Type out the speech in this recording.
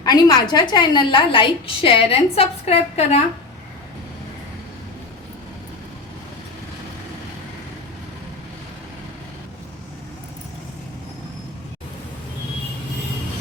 आणि माझ्या चॅनलला like, share and subscribe करा.